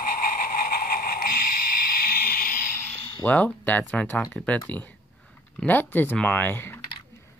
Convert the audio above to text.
Well, that's my Talking Betsy. Next is my